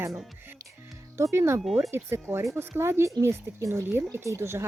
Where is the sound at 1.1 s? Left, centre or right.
Right.